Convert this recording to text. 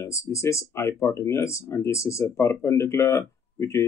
This is hypotenuse and this is a perpendicular which